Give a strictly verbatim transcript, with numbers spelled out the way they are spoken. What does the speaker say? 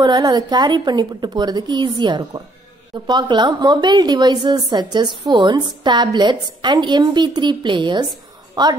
போனாலும் அதை கேரி பண்ணிட்டு போறதுக்கு ஈஸியா இருக்கும். பார்க்கலாம். Mobile devices such as phones, tablets and M P three players are.